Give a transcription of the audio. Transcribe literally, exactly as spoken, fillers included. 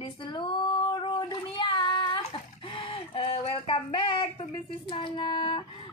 Di seluruh dunia. Uh, welcome back to Bisnis Nana.